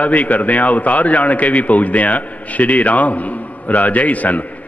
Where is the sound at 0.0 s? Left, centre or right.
Left.